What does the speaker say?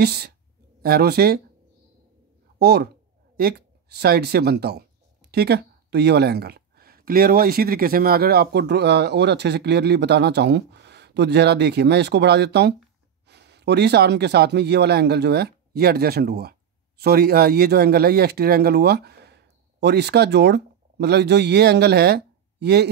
इस एरो से और एक साइड से बनता हो, ठीक है। तो ये वाला एंगल क्लियर हुआ। इसी तरीके से मैं अगर आपको और अच्छे से क्लियरली बताना चाहूँ तो ज़रा देखिए, मैं इसको बढ़ा देता हूँ और इस आर्म के साथ में ये वाला एंगल जो है ये एडजेसेंट हुआ, सॉरी ये जो एंगल है ये एक्सटीरियर एंगल हुआ, और इसका जोड़ मतलब जो ये एंगल है ये।